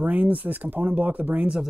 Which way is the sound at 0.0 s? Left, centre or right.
Right.